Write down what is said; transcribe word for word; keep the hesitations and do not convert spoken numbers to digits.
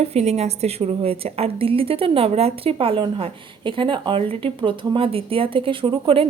Feeling আসতে শুরু হয়েছে। আর দিল্লিতে তো নবরাত্রি পালন হয়, এখানে অলরেডি প্রথমা দ্বিতীয়া থেকে শুরু করে।